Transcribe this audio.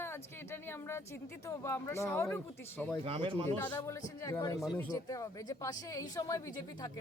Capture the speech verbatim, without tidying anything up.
আজকে এটা নিয়ে আমরা চিন্তিত বা আমরা সহানুভূতিশীল। সবাই গ্রামের মানুষ দাদা বলেছেন যে একবার গ্রামের মানুষও- যেতে হবে, যে পাশে এই সময় বিজেপি থাকে।